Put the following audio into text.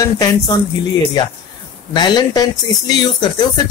Tents on hilly area, nylon tents इसलिए use करते हैं, उसे।